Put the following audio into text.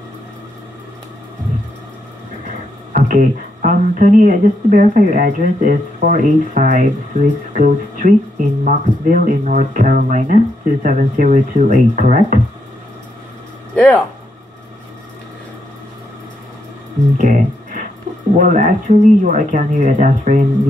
Okay. Tony, just to verify, your address is 485 Swiss Goat Street in Mocksville in North Carolina, 27028, correct? Yeah. Okay. Well, actually, your account here at Aspirin